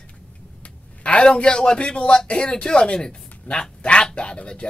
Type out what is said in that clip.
I don't get why people hate it too. I mean, it's not that bad of a jet.